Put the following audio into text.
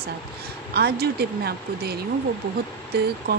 साथ। आज जो टिप मैं आपको दे रही हूँ वो बहुत।